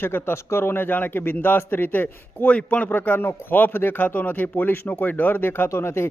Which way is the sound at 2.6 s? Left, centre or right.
Left.